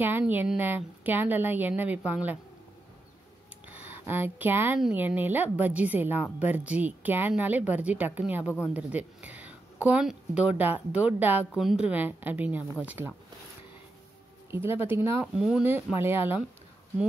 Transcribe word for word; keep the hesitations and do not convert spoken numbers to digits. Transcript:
Can எண்ணெய், கேன்லலாம் எண்ணெய் வைப்பாங்களே, can எண்ணெயில் பஜ்ஜி செய்யலாம், பர்ஜி. கேன்னாலே பர்ஜி டக்குன்னு ஞாபகம் வந்துடுது. கோன் தோடா, தோடா கொன்றுவேன் அப்படின்னு ஞாபகம் வச்சுக்கலாம். இதில் பார்த்தீங்கன்னா மூணு மலையாளம்.